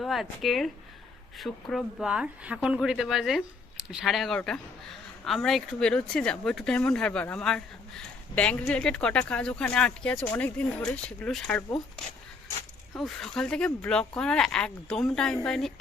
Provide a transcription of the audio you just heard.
তো আজকের শুক্রবার, এখন ঘড়িতে বাজে 11:30। আমরা একটু বেরোচ্ছি, যাবো একটু ডায়মন্ড হারবার। আমার ব্যাংক রিলেটেড কটা কাজ ওখানে আটকে আছে অনেক দিন ধরে, সেগুলো সারবো। ও সকাল থেকে ব্লগ করার একদম টাইম পাইনি।